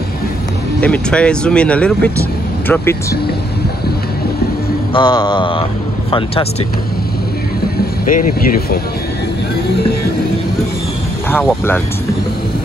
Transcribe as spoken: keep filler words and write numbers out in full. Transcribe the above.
Let me try zoom in a little bit, drop it. Ah, fantastic. Very beautiful power plant.